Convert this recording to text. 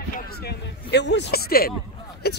It was in. It's